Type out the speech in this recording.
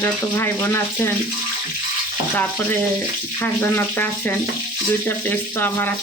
যত ভাই বোন আছেন, তারপরে ফারজানাতে আছেন, দুইটা পেজ তো আমার।